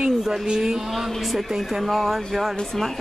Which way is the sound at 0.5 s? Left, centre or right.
Centre.